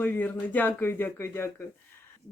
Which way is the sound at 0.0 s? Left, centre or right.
Left.